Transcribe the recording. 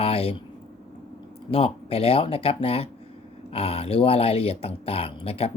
าย นอกไปแล้วนะครับนะ หรือว่ารายละเอียดต่างๆนะครับ